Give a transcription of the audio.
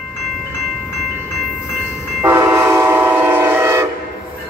(no speech)